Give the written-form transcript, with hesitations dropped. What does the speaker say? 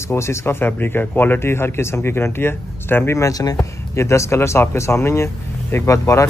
Viscous इसका fabric है, quality हर किस्म की गारंटी है, स्टैम्प भी मेंशन है। ये 10 कलर्स आपके सामने ही है। एक बार दोबारा।